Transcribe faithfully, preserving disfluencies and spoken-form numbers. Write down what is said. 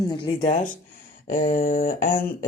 Lider, e, en